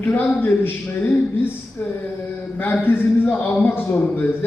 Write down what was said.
Kültürel gelişmeyi biz merkezimize almak zorundayız.